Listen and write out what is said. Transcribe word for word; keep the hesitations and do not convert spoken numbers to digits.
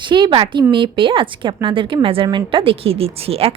সেই বাটি মেপে আজকে আপনাদেরকে মেজারমেন্টটা দেখিয়ে দিচ্ছি। এক।